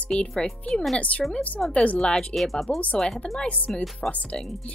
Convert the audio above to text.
Speed for a few minutes to remove some of those large air bubbles so I have a nice smooth frosting.